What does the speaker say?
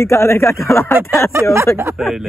काले का काला कैसे हो सकता है?